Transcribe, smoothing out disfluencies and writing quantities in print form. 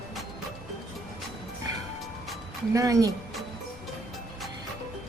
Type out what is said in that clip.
Nanyi.